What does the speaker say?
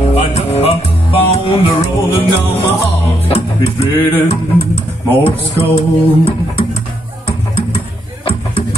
I jump up on the road and now my heart is beating Morse code.